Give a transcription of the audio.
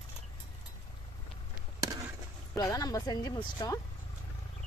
இவ்வளோதான் நம்ம செஞ்சு முடிச்சிட்டோம்.